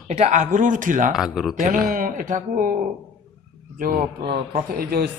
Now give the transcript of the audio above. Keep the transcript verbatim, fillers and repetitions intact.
ଏଟା ଆଗରୁ ଥିଲା। ଆଗରୁ। ତେଣୁ ଏଟାକୁ ଯୋଉ ଯୋଉ।